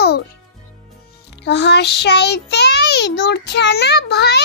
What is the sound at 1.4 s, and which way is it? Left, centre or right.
A child's voice, left.